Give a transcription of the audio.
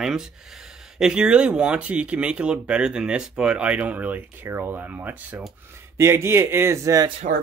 If you really want to, you can make it look better than this, but I don't really care all that much. So the idea is that our